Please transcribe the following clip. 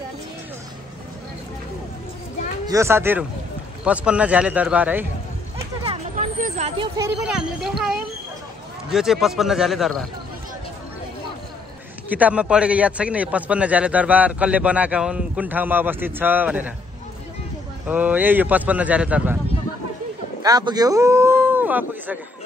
यो साथीहरू 55 झ्याले दरबार है। एकचोटि हामीलाई कन्फ्युज भएको थियो, फेरि पनि हामीले देखायौँ। यो चाहिँ 55 झ्याले दरबार। किताबमा पढेको याद छ कि नै 55 झ्याले दरबार कसले बनाएका हुन्, कुन ठाउँमा अवस्थित छ भनेर? हो, यही यो 55 झ्याले दरबार। कहाँ पुग्यो? वहाँ पुगिसक्यो।